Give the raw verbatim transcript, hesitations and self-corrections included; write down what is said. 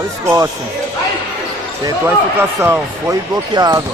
Scott. Tentou a infiltração, foi bloqueado.